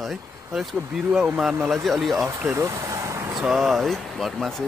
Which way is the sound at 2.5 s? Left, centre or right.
Right.